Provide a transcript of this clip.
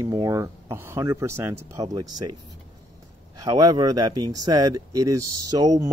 More 100% public safe. However, that being said, it is so